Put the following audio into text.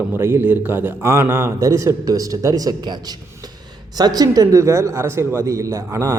முறையில் இருக்காது. ஆனால் there is a twist, there is a catch. Sachin Tendulkar அரசியல்வாதி இல்லை, ஆனால்